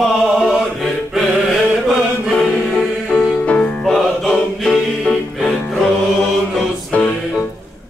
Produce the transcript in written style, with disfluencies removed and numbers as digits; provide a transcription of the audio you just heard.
Mare pe pământ, va domni pe tronul sfânt.